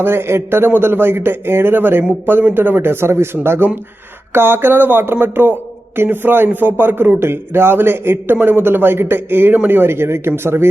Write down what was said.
രാവിലെ 8:30 മുതൽ വൈകിട്ട് 7:30 വരെ 30 മിനിറ്റ് ഇടവിട്ട് സർവീസ് ഉണ്ടാകും. Kakkanad water metro KINFRA info park റൂട്ടിൽ രാവിലെ 8 മണി മുതൽ വൈകിട്ട് 7 മണി വരെയായിരിക്കും സർവീസ്.